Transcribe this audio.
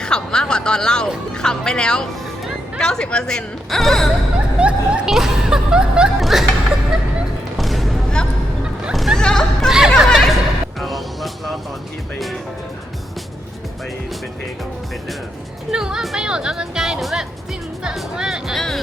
ขำมากกว่าตอนเล่าขำไปแล้ว 90% แล้ว เอาลองเล่าตอนที่ไปเทกับเทรนเนอร์ หนูอะไปออกกำลังกายหนูแบบจริงจังมากอะ